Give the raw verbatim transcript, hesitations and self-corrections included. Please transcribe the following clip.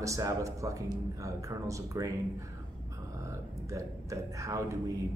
The Sabbath, plucking uh, kernels of grain, uh, that, that how do we